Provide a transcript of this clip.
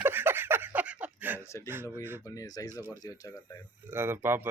செட்டிங்கில் போய் இது பண்ணி சைஸை குறைச்சி வச்சா கரெக்டாயிரும். அதை பார்ப்பேன்.